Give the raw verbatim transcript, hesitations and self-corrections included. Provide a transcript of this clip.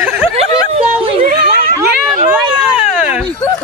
Keep going. Yeah.